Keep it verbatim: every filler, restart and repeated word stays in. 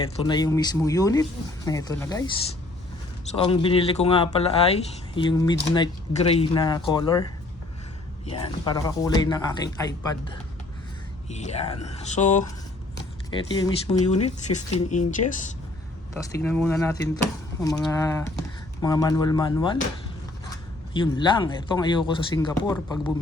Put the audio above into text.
Ito na yung mismong unit. Ito na, guys. So ang binili ko nga pala ay yung midnight gray na color. Yan, para kakulay ng aking iPad. Yan. So ito yung mismong unit, fifteen inches. Tapos tingnan muna natin to, ang mga mga manual manual. Yun lang, ito ang ayoko sa Singapore pag bumili.